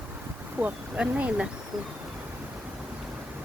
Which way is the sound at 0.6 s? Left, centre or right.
Right.